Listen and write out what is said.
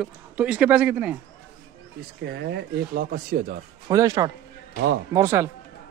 तो इसके पैसे कितने हैं? इसके हैं 1,80,000। हो जाए स्टार्ट? हाँ। मोटरसाइकिल।